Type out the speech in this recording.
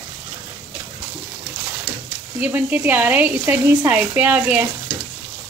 ये बनके तैयार है। इसका घी साइड पे आ गया है।